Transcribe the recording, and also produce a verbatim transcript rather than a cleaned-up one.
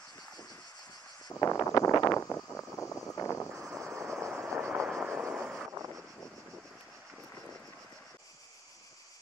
(no speech)